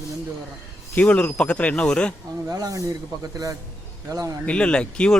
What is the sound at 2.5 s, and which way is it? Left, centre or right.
Speech, right.